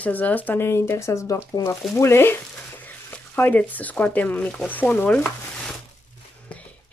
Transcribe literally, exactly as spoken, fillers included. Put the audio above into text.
Asta ne interesează doar punga cu bule. Haideți să scoatem microfonul.